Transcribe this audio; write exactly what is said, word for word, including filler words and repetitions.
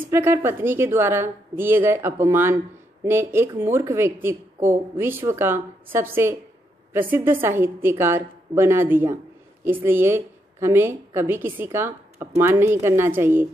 इस प्रकार पत्नी के द्वारा दिए गए अपमान ने एक मूर्ख व्यक्ति को विश्व का सबसे प्रसिद्ध साहित्यकार बना दिया। इसलिए हमें कभी किसी का अपमान नहीं करना चाहिए।